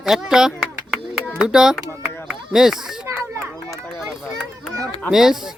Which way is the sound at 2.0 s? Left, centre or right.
Centre.